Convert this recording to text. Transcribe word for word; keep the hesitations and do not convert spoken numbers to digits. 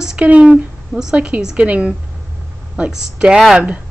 Getting, looks like he's getting like stabbed.